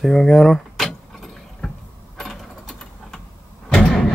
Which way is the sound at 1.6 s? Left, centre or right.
Centre.